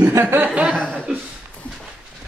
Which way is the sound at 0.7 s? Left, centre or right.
Centre.